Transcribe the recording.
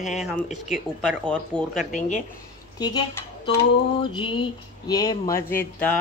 हैं हम इसके ऊपर और पोर कर देंगे, ठीक है। तो जी ये मज़ेदार।